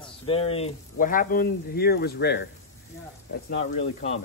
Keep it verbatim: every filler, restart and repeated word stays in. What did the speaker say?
It's very, what happened here was rare. Yeah. That's not really common.